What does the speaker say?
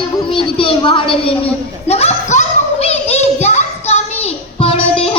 भूमी जिथे वाढले मी, नमन कर्मभूमी जी ज्याच कामी पडो देह.